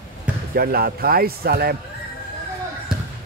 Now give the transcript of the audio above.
Trên là Thái Salem.